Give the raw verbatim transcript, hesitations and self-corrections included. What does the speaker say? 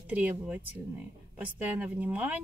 Требовательные, постоянно внимание.